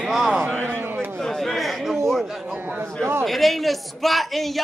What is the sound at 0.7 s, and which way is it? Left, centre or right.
Speech, right.